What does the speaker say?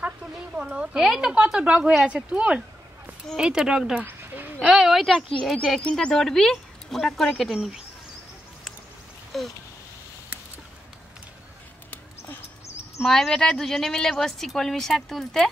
এই তো কত ডগ হয়ে আছে, তুল। এই তো ডগটা। এই ওইটা কি? এই যে এখানটা ধরবি, মোটা করে কেটে নিবি। মায় বেটায় দুজনে মিলে বসছি কলমি শাক তুলতে।